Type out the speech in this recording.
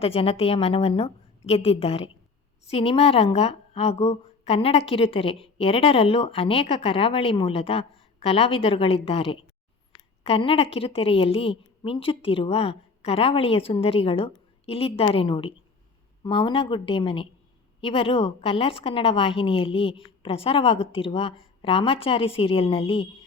ಜನತೆಯ ಮನವನ್ನು ಗೆದ್ದಿದ್ದಾರೆ. ಸಿನಿಮಾ ರಂಗ ಹಾಗೂ ಕನ್ನಡ ಕಿರುತೆರೆ ಎರಡರಲ್ಲೂ ಅನೇಕ ಕರಾವಳಿ ಮೂಲದ ಕಲಾವಿದರುಗಳಿದ್ದಾರೆ. ಕನ್ನಡ ಕಿರುತೆರೆಯಲ್ಲಿ ಮಿಂಚುತ್ತಿರುವ ಕರಾವಳಿಯ ಸುಂದರಿಗಳು ಇಲ್ಲಿದ್ದಾರೆ ನೋಡಿ. ಮೌನ ಗುಡ್ಡೆಮನೆ ಇವರು ಕಲರ್ಸ್ ಕನ್ನಡ ವಾಹಿನಿಯಲ್ಲಿ ಪ್ರಸಾರವಾಗುತ್ತಿರುವ ರಾಮಾಚಾರಿ ಸೀರಿಯಲ್ನಲ್ಲಿ.